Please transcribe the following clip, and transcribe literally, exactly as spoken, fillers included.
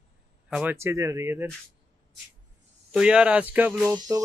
हवा अच्छी चल रही है इधर। तो यार आज का व्लॉग तो।